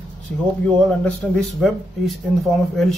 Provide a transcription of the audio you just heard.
So hope you all understand this web is in the form of L.